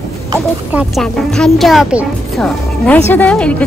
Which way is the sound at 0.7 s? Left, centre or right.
Centre.